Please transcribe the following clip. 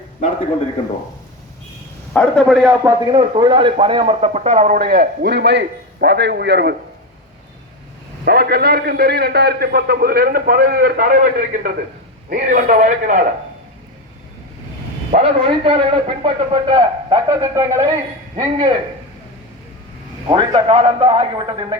நடத்தி கொண்டிருக்கின்றோம். அடுத்தபடியாக பாத்தீங்கன்னா, ஒரு தொழிலாளி பணியமர்த்தப்பட்டால் அவருடைய உரிமை பதவி உயர்வு. நமக்கு எல்லாருக்கும் தெரியும், 2019 இருந்து பதவி உயர்வு தடை பெற்றிருக்கின்றது நீதிமன்ற வழக்கினால. பல தொழிற்சாலைகளை பின்பற்றப்பட்ட சட்ட திட்டங்களை இங்கு குறித்த காலம்தான் ஆகிவிட்டது. இன்னைக்கு.